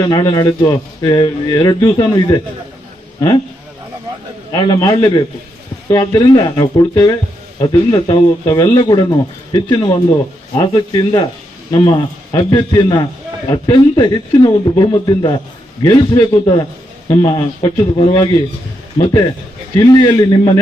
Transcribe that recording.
ನಾಳೆ ನಾಳಿದ್ದು 2 ದಿವಸನೂ ಇದೆ. ನಾಳೆ ಮಾಡಲೇಬೇಕು. ಸೊ ಆದ್ದರಿಂದ ನಾವು ಕೊಡ್ತೇವೆ. ಅದರಿಂದ ತಾವೆಲ್ಲ ಕೂಡ ಹೆಚ್ಚಿನ ಒಂದು ಆಸಕ್ತಿಯಿಂದ ನಮ್ಮ ಅಭ್ಯರ್ಥಿಯನ್ನ ಅತ್ಯಂತ ಹೆಚ್ಚಿನ ಒಂದು ಬಹುಮತದಿಂದ ಗೆಲ್ಲಿಸಬೇಕು ಅಂತ ನಮ್ಮ ಪಕ್ಷದ ಪರವಾಗಿ ಮತ್ತೆ ಜಿಲ್ಲೆಯಲ್ಲಿ ನಿಮ್ಮ.